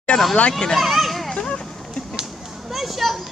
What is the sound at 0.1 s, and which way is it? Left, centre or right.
Speech, centre.